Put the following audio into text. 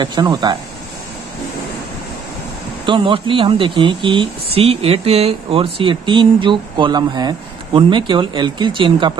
Reaction होता है। तो मोस्टली हम देखें कि C8 और C18 जो कॉलम है उनमें केवल एल्किल चेन का।